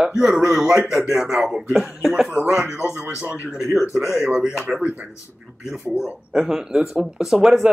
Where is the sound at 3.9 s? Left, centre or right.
Centre.